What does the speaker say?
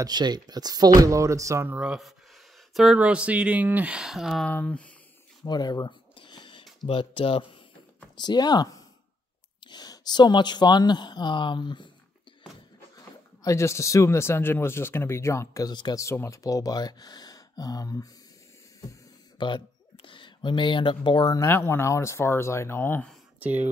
Shape. It's fully loaded sunroof, third row seating, whatever. But so yeah, so much fun. I just assumed this engine was just going to be junk because it's got so much blowby. But we may end up boring that one out as far as I know to